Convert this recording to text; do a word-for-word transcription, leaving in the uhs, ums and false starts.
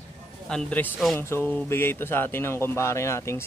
Andres Ong. So bigay ito sa atin ng kumpare nating.